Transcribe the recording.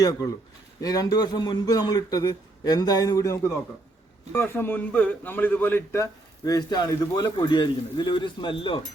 ആക്കുള്ളൂ. ഇനി 2 വർഷം മുൻപ് നമ്മൾ ഇട്ടത് എന്തായെന്ന് കൂടി നമുക്ക് നോക്കാം. 2 വർഷം മുൻപ് നമ്മൾ ഇതുപോലെ ഇട്ട വേസ്റ്റാണ് ഇതുപോലെ പൊടിയായിരിക്കുന്നത്. ഇതിലൊരു സ്മെല്ലോ.